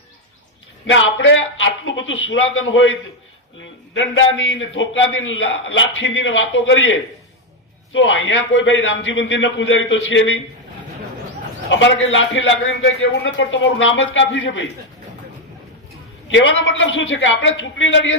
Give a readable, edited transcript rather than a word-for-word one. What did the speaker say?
ને આપણે આટલું બધું સુરાતન હોય, દંડાની ને ધોકાની ને લાઠીની ને વાતો કરીએ તો અહીંયા કોઈ ભાઈ રામજી મંદિરના પૂજારી તો છે નહીં. અમારે કઈ લાઠી લાકડી કઈ કેવું નથી, પણ તમારું નામ જ કાફી છે ભાઈ. કહેવાનો મતલબ શું છે કે આપણે ચૂંટણી લડીએ.